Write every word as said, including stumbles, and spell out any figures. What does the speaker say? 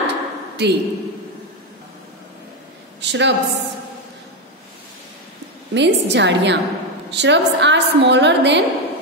Tree. Shrubs means झाड़ियाँ. Shrubs are smaller than.